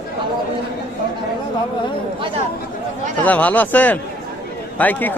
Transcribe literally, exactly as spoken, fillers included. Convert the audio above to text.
দাদা ভালো আছেন ভাই? কি?